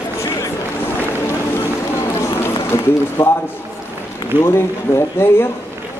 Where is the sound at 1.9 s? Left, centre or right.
Left.